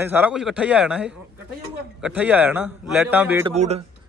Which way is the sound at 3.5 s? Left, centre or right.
Centre.